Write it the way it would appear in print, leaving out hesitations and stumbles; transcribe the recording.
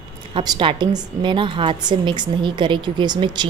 आप स्टार्टिंग में ना हाथ से मिक्स नहीं करें क्योंकि इसमें